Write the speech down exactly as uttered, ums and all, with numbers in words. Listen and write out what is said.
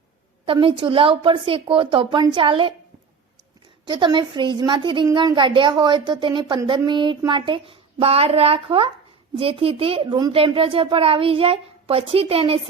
તમે ચૂલા ઉપર શેકો તો પણ ચાલે. જો તમે ફ્રીજમાંથી રીંગણ કાઢ્યા હોય તો તેને પંદર મિનિટ માટે બહાર રાખવા, જેથી તે રૂમ ટેમ્પરેચર પર આવી જાય. પછી તેને.